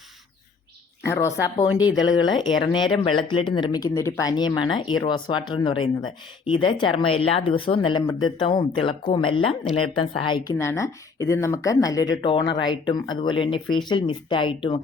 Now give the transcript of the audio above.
റോസാപ്പൂവിന്റെ ഇതളുകൾ ഏറെ നേരം വെള്ളത്തിലിട്ട് നിർമ്മിക്കുന്ന ഒരു പാനീയമാണ് ഈ റോസ് വാട്ടർ എന്ന് പറയുന്നത്. ഇത് ചർമ്മം എല്ലാ ദിവസവും നല്ല മൃദുത്വവും തിളക്കവും എല്ലാം നിലനിർത്താൻ സഹായിക്കുന്നതാണ്. ഇത് നമുക്ക് നല്ലൊരു ടോണറായിട്ടും അതുപോലെ തന്നെ ഫേഷ്യൽ മിസ്റ്റായിട്ടും.